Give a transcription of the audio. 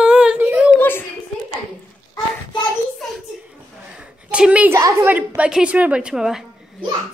Daddy said to me that I can read a Katie read a book tomorrow. Yeah.